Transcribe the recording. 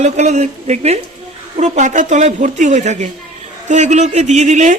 কালো কালো দেখবে পুরো পাতার তলায় ভর্তি হয়ে থাকে। তো এগুলোকে দিয়ে দিলে।